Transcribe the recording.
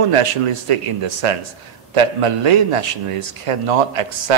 Nationalistic in the sense that Malay nationalists cannot accept.